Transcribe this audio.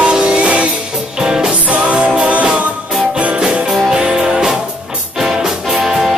Someone.